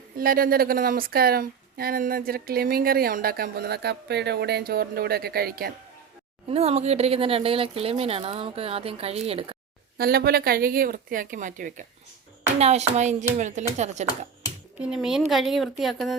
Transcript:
എല്ലാവരും എന്തെടുക്കണം? നമസ്കാരം. ഞാനിന്ന് ഇച്ചിരി കിളിമീൻ കറിയാണ് ഉണ്ടാക്കാൻ പോകുന്നത്, കപ്പയുടെ കൂടെയും ചോറിന്റെ കൂടെയൊക്കെ കഴിക്കാൻ. ഇന്ന് നമുക്ക് കിട്ടിയിരിക്കുന്ന 2 കിലോ കിളിമീനാണ്. അത് നമുക്ക് ആദ്യം കഴുകിയെടുക്കാം. നല്ലപോലെ കഴുകി വൃത്തിയാക്കി മാറ്റി വെക്കാം. പിന്നെ ആവശ്യമായ ഇഞ്ചിയും വെളുത്തുള്ളിയും ചതച്ചെടുക്കാം. പിന്നെ മീൻ കഴുകി വൃത്തിയാക്കുന്നത്.